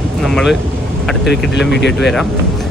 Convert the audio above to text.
നമ്മൾ അടുത്തൊരു കിടിലം വീഡിയോ ആയിട്ട് വരാം.